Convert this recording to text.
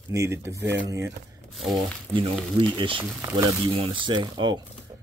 Needed the variant or, you know, reissue, whatever you want to say. Oh.